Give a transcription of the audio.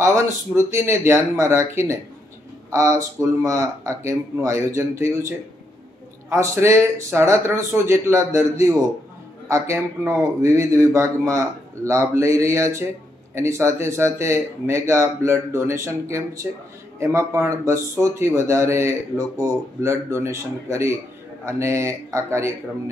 પાવન સ્મૃતિને ધ્યાનમાં રાખીને આ સ્કૂલમાં આ કેમ્પનું આયોજન થયું છે. આશરે 350 જેટલા દર્દીઓ આ કેમ્પનો વિવિધ વિભાગમાં લાભ લઈ રહ્યા છે. એની સાથે સાથે mega blood donation camp છે, એમાં પણ 200થી વધારે લોકો બ્લડ ડોનેશન કરી અને આ કાર્યક્રમને.